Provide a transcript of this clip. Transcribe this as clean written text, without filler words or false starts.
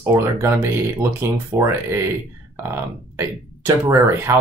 Or they're going to be looking for a temporary housing.